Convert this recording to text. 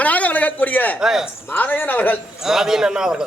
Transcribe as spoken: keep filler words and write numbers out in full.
விளங்கக்கூடிய மாதையன் அவர்கள். மாதையன் அண்ணா அவர்கள்.